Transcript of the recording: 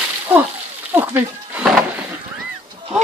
Oh, fuck me.